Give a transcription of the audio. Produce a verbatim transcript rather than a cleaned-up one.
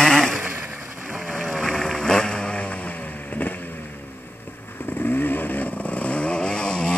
(no speech)